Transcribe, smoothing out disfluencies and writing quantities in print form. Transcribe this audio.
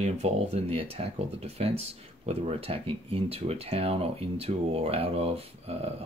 Involved in the attack or the defense, whether we're attacking into a town or into or out of.